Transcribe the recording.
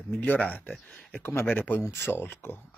migliorate e come avere poi un solco.